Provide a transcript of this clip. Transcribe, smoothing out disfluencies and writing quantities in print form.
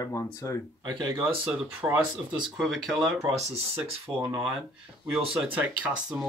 One too. Okay guys, so the price of this Quiver Killer, price is $649. We also take custom